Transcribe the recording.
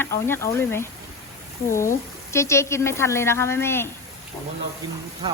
เอายัดเอาเลยไหม โหเจเจกินไม่ทันเลยนะคะแม่แม่ เหมือนเรากินข้าว